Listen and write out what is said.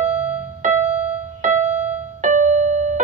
(no speech)